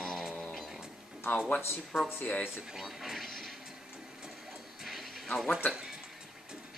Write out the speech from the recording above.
Oh, what? She broke the icicle. Oh, what the?